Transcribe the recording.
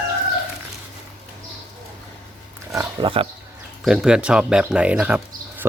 เอาละครับ เพื่อนๆชอบแบบไหนนะครับ